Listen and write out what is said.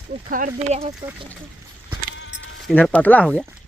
उखाड़ दिया है। इधर पतला हो गया।